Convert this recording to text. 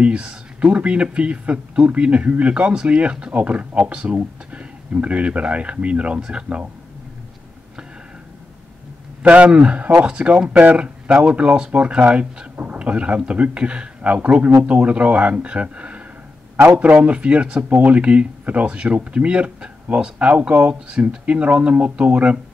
Turbinenpfeifen, Turbinenheulen ganz leicht, aber absolut im grünen Bereich meiner Ansicht nach. Dann 80 Ampere Dauerbelastbarkeit, also ihr könnt da wirklich auch grobe Motoren dranhängen. Outrunner 14-polige, für das ist er optimiert. Was auch geht, sind Inrunner-Motoren.